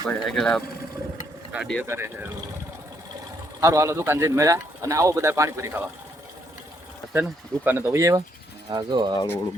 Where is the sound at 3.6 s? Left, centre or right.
Right.